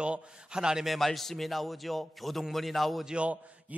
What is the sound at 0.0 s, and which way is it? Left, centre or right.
Speech, right.